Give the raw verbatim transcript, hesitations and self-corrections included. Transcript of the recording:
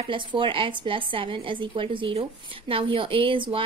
Plus four x plus seven is equal to zero. Now here a is one.